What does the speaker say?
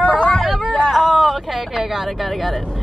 Forever? Yeah. Oh, okay, I got it, got it, got it.